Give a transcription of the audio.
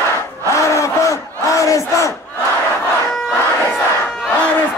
Arafat arestat! Arestat!